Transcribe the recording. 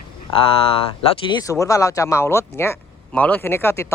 แล้วทีนี้สมมติว่าเราจะเหมารถอย่างเงี้ยเหมารถคันนี้ก็ติดต่อ